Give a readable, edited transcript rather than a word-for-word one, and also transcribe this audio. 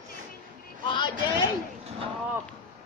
Oo, Jay! Oo.